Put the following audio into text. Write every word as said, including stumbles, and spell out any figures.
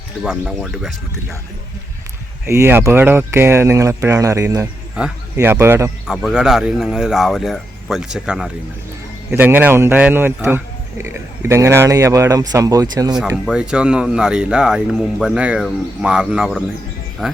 ഇത് വന്നതുകൊണ്ട് വിഷമത്തിലാണ്. ഈ അപകടമൊക്കെ നിങ്ങളെപ്പോഴാണ് അറിയുന്നത്? ആ? ഈ അപകടം. അപകടം അറിയുന്ന ഞങ്ങൾ രാവിലെ പൊലിച്ചക്കാണ് അറിയുന്നത്. ഇതെങ്ങനെയാണ് ഉണ്ടായെന്ന് മറ്റും, ഇതെങ്ങനെയാണ് ഈ അപകടം സംഭവിച്ചതെന്ന് മറ്റും? സംഭവിച്ചോന്നൊന്നും അറിയില്ല. അതിന് മുമ്പ് തന്നെ മാറണം അവിടെ നിന്ന്.